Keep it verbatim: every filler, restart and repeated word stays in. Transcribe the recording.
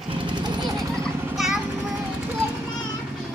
กำมือขึ้นแล้ว